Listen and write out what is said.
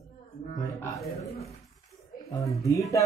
ବାଇ ଆର୍। ଦୁଇଟା।